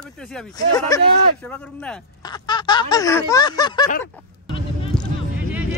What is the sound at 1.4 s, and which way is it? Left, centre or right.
Speech, centre.